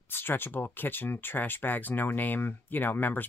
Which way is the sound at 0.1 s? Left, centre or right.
Left.